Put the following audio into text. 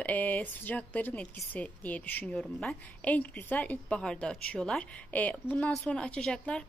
Sıcakların etkisi diye düşünüyorum ben. En güzel ilkbaharda açıyorlar. Bundan sonra açacaklar.